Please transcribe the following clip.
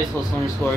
Underscore.